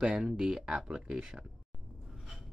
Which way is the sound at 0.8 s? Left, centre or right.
Right.